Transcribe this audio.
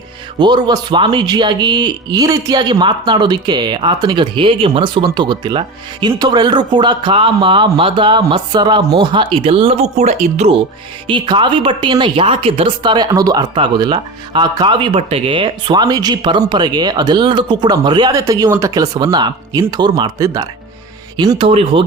ಓರ್ವ ಸ್ವಾಮೀಜಿಯಾಗಿ ಈ ರೀತಿಯಾಗಿ ಮಾತನಾಡೋದಿಕ್ಕೆ ಆತನಿಗೆ ಅದು ಹೇಗೆ ಮನಸ್ಸು ಬಂತೋ ಗೊತ್ತಿಲ್ಲ. ಇಂಥವರೆಲ್ಲರೂ ಕೂಡ ಕಾಮ, ಮದ, ಮತ್ಸರ, ಮೋಹ ಇದೆಲ್ಲವೂ ಕೂಡ ಇದ್ರೂ ಈ ಕಾವಿ ಬಟ್ಟೆಯನ್ನ ಯಾಕೆ ಧರಿಸ್ತಾರೆ ಅನ್ನೋದು ಅರ್ಥ ಆಗೋದಿಲ್ಲ. ಆ ಕಾವಿ ಬಟ್ಟೆಗೆ, ಸ್ವಾಮೀಜಿ ಪರಂಪರೆಗೆ, ಅದೆಲ್ಲದಕ್ಕೂ ಕೂಡ ಮರ್ಯಾದೆ ತೆಗೆಯುವಂಥ ಕೆಲಸವನ್ನ ಇಂಥವ್ರು ಮಾಡ್ತಿದ್ದಾರೆ. ಇಂಥವ್ರಿಗೆ ಹೋಗಿ.